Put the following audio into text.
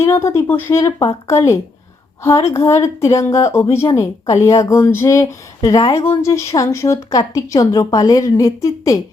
স্বাধীনতা দিবসের প্রাক্কালে হর ঘর তিরঙ্গা অভিযানে কালিয়াগঞ্জে রায়গঞ্জের সাংসদ কার্তিক চন্দ্র পালের নেতৃত্বে।